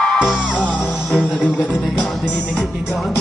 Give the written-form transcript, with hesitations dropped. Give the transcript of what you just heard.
누가 누가 눈에 건드리면 그게.